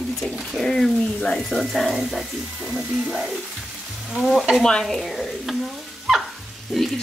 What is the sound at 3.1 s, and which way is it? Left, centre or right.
A woman's voice, centre.